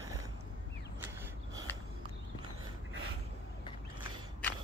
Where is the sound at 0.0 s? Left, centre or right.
Centre.